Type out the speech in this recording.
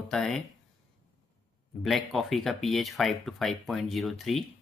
होता है। Black coffee का pH 5 to 5.03।